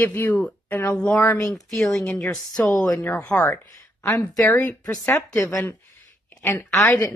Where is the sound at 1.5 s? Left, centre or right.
Centre.